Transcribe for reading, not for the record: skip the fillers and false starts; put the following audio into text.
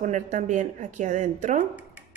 Poner también aquí adentro.